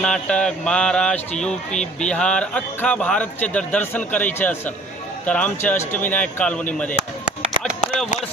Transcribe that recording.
Karnataka, Maharashtra, UP, Bihar, अख्खा भारतचे जर दर्शन करायचे असेल तर आमच्या अष्टविनायक कॉलनीमध्ये आहे. 18 वर्ष.